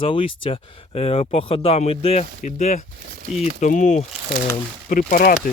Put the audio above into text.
За листя по ходам іде, і тому препарати.